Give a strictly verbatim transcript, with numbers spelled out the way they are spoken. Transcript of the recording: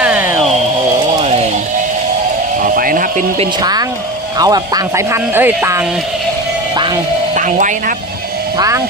วโอ้ย ต่อไปนะครับเป็นเป็นช้างเอาแบบต่างสายพันธุ์เอ้ยต่าง ต่างต่างวัยนะครับ ช้าง